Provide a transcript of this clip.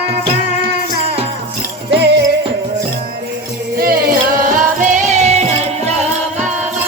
બાબાના બેટડા રે. હવે નંદ.